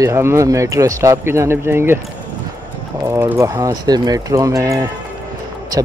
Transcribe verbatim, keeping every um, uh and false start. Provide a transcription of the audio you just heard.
हम metro stop की जानिब जाएंगे और वहाँ से मेट्रो में।